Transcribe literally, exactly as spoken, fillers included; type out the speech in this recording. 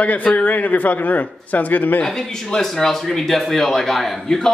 I get free reign of your fucking room. Sounds good to me. I think you should listen or else you're gonna be deathly ill like I am. You call.